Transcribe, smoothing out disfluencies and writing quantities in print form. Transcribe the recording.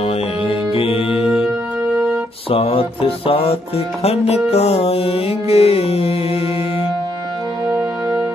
साथ साथ खनकाएंगे।